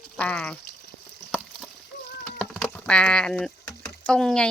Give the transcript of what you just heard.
ปลาอัน ตรงไง